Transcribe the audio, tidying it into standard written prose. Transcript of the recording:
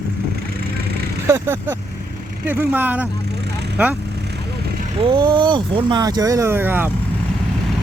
นี่เพิ่งมานะ ฮะ โอ้ฝนมาเฉยเลยครับ